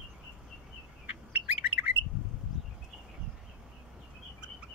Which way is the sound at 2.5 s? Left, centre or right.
Centre.